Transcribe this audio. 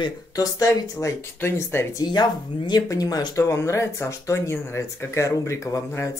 То ставить лайки, то не ставить. И я не понимаю, что вам нравится, а что не нравится. Какая рубрика вам нравится.